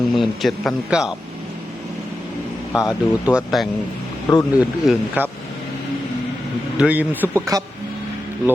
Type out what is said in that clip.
17,900 พาดูตัวแต่งรุ่นอื่น ๆ ครับ Dream Super Cup.